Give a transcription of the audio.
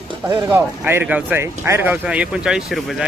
अहेरगाव. आयरगावचा आहे. आयरगावचा 3900 रुपये.